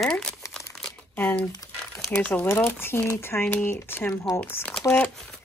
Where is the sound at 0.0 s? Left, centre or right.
Centre.